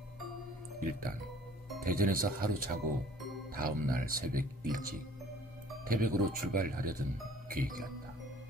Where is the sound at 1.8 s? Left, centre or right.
Centre.